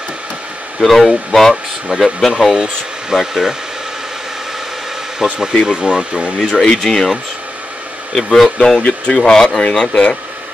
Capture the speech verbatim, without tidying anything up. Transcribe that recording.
Good old box, and I got vent holes back there. Plus my cables run through them. These are A G Ms. They don't get too hot or anything like that.